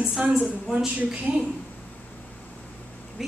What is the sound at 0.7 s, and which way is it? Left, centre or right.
Speech, right.